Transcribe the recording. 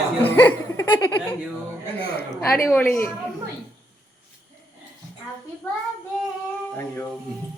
അടിപൊളി. Happy birthday. Thank you.